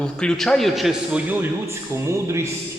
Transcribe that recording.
Включаючи свою людську мудрість.